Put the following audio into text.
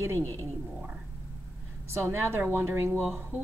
Getting it anymore. So now they're wondering, well, who